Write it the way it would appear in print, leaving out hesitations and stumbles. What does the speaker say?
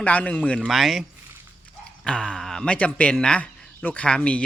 ดาวน์10,000ไหม ไม่จำเป็นนะ ลูกค้ามี